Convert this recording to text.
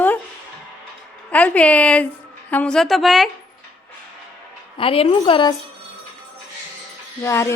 અલ્ફેઝ, હમું જોતો ભાઈ. આર્યન શું કરસ? જો આર્યન.